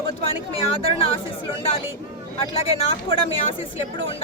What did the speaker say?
ప్రభుత్వానికి మీ ఆదరణ ఆశీస్సులు ఉండాలి. అట్లాగే నాకు కూడా మీ ఆశీస్సులు ఎప్పుడూ ఉండాలి.